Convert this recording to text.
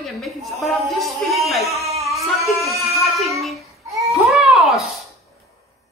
And making, but I'm just feeling like something is hurting me. Gosh!